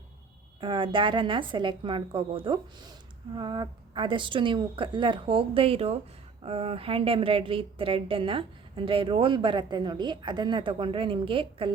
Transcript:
ದಾರನ ಸೆಲೆಕ್ಟ್ ಮಾಡ್ಕೋಬೋದು. ಆದಷ್ಟು ನೀವು ಕಲರ್ ಹೋಗದೇ ಇರೋ ಹ್ಯಾಂಡ್ ಎಂಬ್ರಾಯ್ಡ್ರಿ ಥ್ರೆಡ್ಡನ್ನು, ಅಂದರೆ ರೋಲ್ ಬರುತ್ತೆ ನೋಡಿ, ಅದನ್ನು ತಗೊಂಡ್ರೆ ನಿಮಗೆ ಕಲರ್.